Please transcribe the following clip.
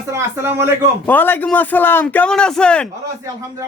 আসসালামু আলাইকুম। ওয়ালাইকুম আসসালাম, কেমন আছেন? ভালো আছি আলহামদুলিল্লাহ।